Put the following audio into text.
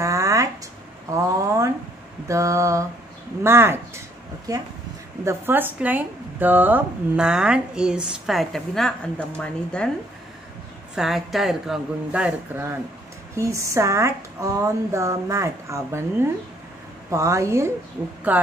Sat on the mat. Okay, the first line, the man is fat அப்படின்னா அந்த மனிதன் ஃபேட்டாக இருக்கிறான், குண்டா இருக்கிறான். He sat on the mat. அவன் பாயில்.